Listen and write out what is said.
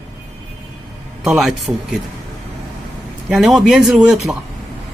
طلعت فوق كده، يعني هو بينزل ويطلع.